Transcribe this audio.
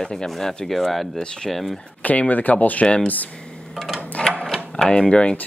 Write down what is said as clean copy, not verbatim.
I think I'm gonna have to go add this shim. Came with a couple shims. I am going to